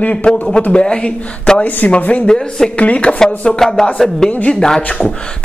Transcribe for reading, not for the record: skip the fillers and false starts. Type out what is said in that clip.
Livre.com.br, tá lá em cima, vender, você clica, faz o seu cadastro, é bem didático.